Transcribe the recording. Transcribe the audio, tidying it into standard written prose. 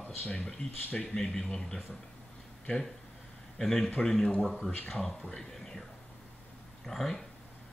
The same, but each state may be a little different. Okay? And then put in your workers' comp rate in here. All right?